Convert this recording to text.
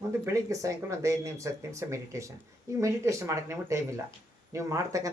ಒಂದು ಬೆಳಿಗ್ಗೆ ಸಾಯಂಕಾಲ ಒಂದು 5 ನಿಮಿಷ 10 ನಿಮಿಷ ಮೆಡಿಟೇಷನ್. ಈಗ ಮೆಡಿಟೇಷನ್ ಮಾಡೋಕ್ಕೆ ನಿಮಗೆ ಟೈಮ್ ಇಲ್ಲ. ನೀವು ಮಾಡ್ತಕ್ಕಂಥ.